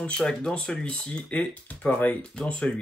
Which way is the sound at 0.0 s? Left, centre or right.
Centre.